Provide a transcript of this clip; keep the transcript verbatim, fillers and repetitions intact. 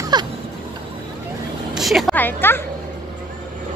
귀여워. 갈까?